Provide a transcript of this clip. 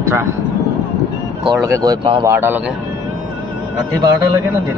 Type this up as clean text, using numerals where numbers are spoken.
যাত্ৰা ঘৰলৈকে গৈ পাওঁ 12টালৈকে। ৰাতি 12টালৈকে নে দিনত?